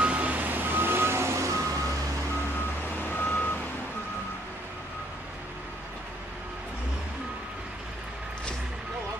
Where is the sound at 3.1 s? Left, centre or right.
Left.